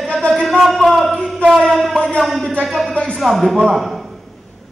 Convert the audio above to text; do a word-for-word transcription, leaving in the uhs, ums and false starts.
Kata kenapa kita yang yang bercakap tentang Islam, dia pula.